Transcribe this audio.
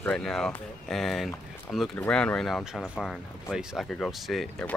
Right now, and I'm looking around right now. I'm trying to find a place I could go sit and